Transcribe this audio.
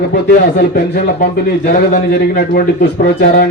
లేకపోతే అసలు పెన్షన్ల పంపిణీ జరగదని జరిగినటువంటి దుష్ప్రచారాన్ని.